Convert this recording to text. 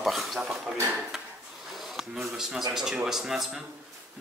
Запах победы. 0:18, 18 минут.